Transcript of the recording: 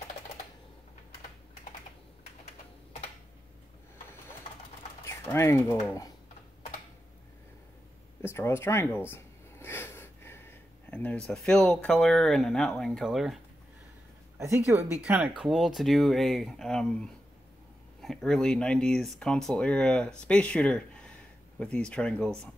Triangle. This draws triangles. And there's a fill color and an outline color. I think it would be kind of cool to do a early 90s console era space shooter with these triangles.